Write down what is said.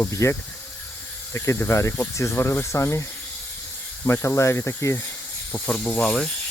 Об'єкт. Такі двері хлопці зварили самі. Металеві такі пофарбували.